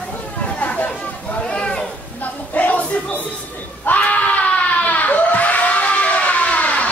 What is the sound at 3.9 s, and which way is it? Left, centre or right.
Screaming, left.